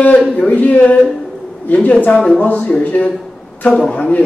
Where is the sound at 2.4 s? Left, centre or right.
Left.